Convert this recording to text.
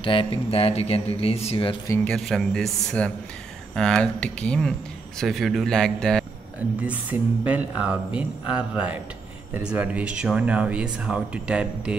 Typing that, you can release your finger from this Alt key. So if you do like that, this symbol have been arrived. That is what we show now is how to type.